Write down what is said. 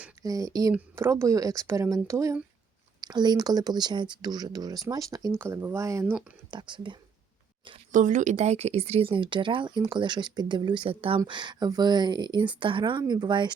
І пробую, експериментую. Але інколи виходить дуже-дуже смачно, інколи буває, ну, так собі. Ловлю ідейки із різних джерел, інколи щось піддивлюся там в інстаграмі, буває.